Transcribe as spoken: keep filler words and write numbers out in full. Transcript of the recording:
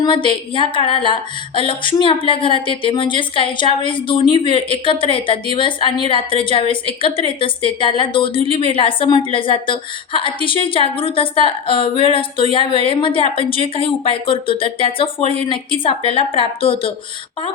मध्ये ह्या काळाला लक्ष्मी आपल्या घरात येते. म्हणजेच काय, ज्यावेळेस दोन्ही वेळ एकत्र येतात, दिवस आणि रात्र ज्यावेळेस एकत्र येत असते त्याला गोधूली वेळा असं म्हटलं जातं. हा अतिशय जागृत असा वेळ असतो. या वेळेमध्ये आपण जे काही उपाय करतो तर त्याचं फळ हे नक्कीच आपल्याला प्राप्त होतं. पहा.